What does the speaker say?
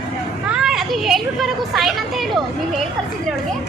ಹಾ, ಅದು ಹೇಳ್ಬಿಟ್ಟು ಬರೋಕು ಸೈನ್ ಅಂತ ಹೇಳು. ನೀವು ಹೇಳಿ ಕಳ್ಸಿದ್ರಿ ಅವಳಿಗೆ.